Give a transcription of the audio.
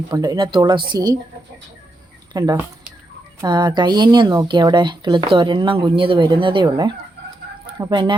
ഉണ്ട്. പിന്നെ തുളസി കണ്ടോ, കയ്യന്യം നോക്കി അവിടെ കിളുത്തൊരെണ്ണം കുഞ്ഞിത് വരുന്നതേ ഉള്ളേ. അപ്പോൾ എന്നാ.